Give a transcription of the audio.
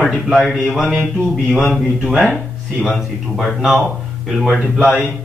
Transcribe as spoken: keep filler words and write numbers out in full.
Multiplied A one A two, B one B two and C one C two, but now we'll multiply.